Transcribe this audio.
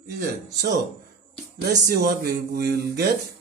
Isn't it? So let's see what we will get.